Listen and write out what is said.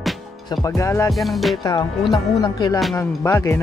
Sa pag-aalaga ng betta, ang unang-unang kailangang bagay na